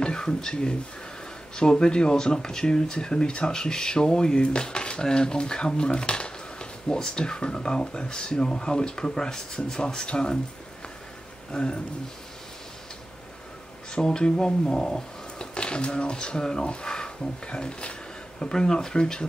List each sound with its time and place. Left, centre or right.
0.0 s speech: centre
11.5 s speech: left
13.9 s speech: centre